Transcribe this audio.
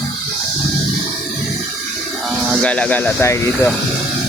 Gala-gala tayo dito.